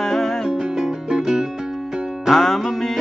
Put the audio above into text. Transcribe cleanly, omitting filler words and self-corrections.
I'm a